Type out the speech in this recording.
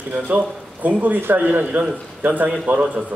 일으키면서 공급이 딸리는 이런 현상이 벌어졌었습니다.